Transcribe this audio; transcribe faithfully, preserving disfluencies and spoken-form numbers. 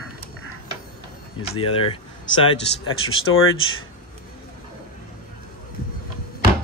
Here's the other side, just extra storage.